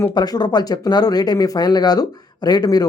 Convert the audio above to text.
30 లక్షల రూపాయలు చెప్తున్నారు. రేట్ ఏమీ ఫైనల్ కాదు. రేటు మీరు.